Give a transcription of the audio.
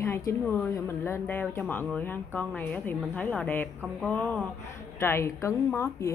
290 thì mình lên đeo cho mọi người ha. Con này thì mình thấy là đẹp, không có trầy cấn móp gì.